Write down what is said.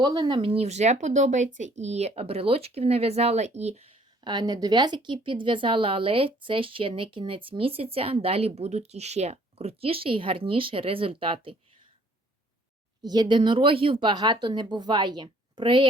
Мені вже подобається, і брелочків нав'язала, і недов'язики підв'язала, але це ще не кінець місяця, далі будуть іще крутіші і гарніші результати. Єдинорогів багато не буває. Проєкт.